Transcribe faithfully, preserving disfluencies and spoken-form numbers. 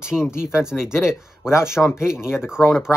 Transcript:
Team defense, and they did it without Sean Payton. He had the corona problem.